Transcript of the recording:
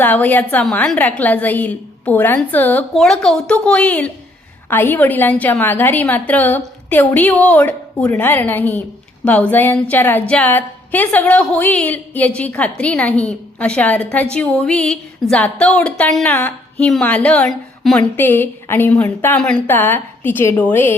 जावयाचा मान राखला जाईल, पोरांचं कोळ कौतुक होईल. आई वडिलांच्या माघारी मात्र तेवढी ओढ उरणार नाही. भावजायांच्या राज्यात हे सगळं होईल याची खात्री नाही. अशा अर्थाची ओवी जातं ओढताना ही मालण म्हणते आणि म्हणता म्हणता तिचे डोळे.